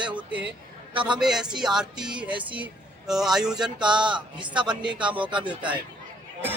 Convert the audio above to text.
होते हैं, तब हमें ऐसी आरती, ऐसी आयोजन का हिस्सा बनने का मौका मिलता है।